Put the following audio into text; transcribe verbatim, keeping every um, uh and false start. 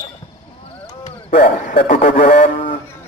Ya, satu kejalan.